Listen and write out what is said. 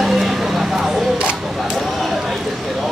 とかさ、オーバーとかいいですけど。